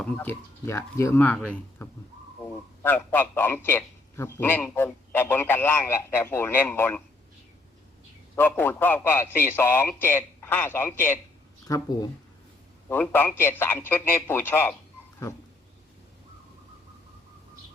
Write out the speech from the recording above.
27เยอะมากเลยครับผม ชอบ27 ครับปู่ เน้นบนแต่บนกันล่างแหละแต่ปู่เน้นบน ตัวปู่ชอบก็427 527 ครับปู่ 027สามชุดนี้ปู่ชอบ ครับ